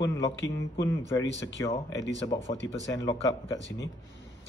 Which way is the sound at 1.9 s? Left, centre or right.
Left.